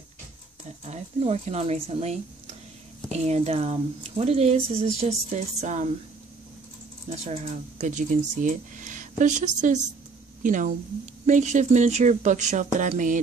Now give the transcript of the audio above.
That I've been working on recently. And what it is, is it's just this, not sure how good you can see it, but it's just this, you know, makeshift miniature bookshelf that I made.